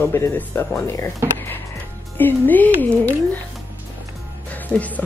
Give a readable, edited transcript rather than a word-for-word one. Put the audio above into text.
Bit of this stuff on there. And then